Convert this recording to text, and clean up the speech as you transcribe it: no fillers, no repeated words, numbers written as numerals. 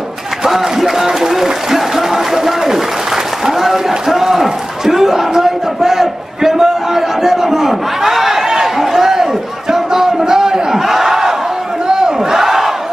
បាទ ព្យាបាលជំងឺអ្នកក្រអត់យកលុយ។ ឥឡូវអ្នកក្រឈឺអត់លុយទៅពេទ្យ គេមើលឲ្យអត់ទេបងប្អូន? អត់ទេ។ ចាំដល់ម្ដង។